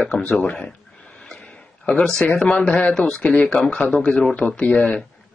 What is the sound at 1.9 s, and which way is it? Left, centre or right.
Speech, left.